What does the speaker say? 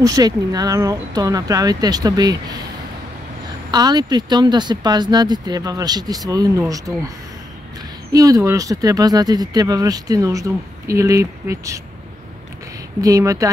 U šetnji naravno to napravite što bi, ali pri tom da se pas zna gdje treba vršiti svoju nuždu. I u dvorištu treba znati gdje treba vršiti nuždu ili već gdje imate.